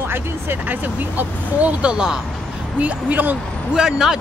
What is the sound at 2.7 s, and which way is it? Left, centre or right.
Speech, right.